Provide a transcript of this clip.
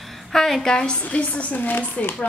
Hi guys, this is Nancy from